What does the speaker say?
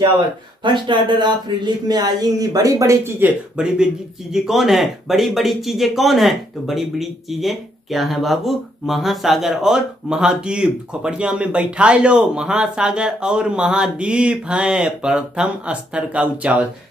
First order of relief में आएंगी बड़ी बड़ी चीजें। बड़ी बड़ी चीजें कौन है? बड़ी बड़ी चीजें कौन है? तो बड़ी बड़ी चीजें क्या है बाबू? महासागर और महाद्वीप। खोपड़िया में बैठा लो, महासागर और महाद्वीप हैं प्रथम स्तर का उच्चावच।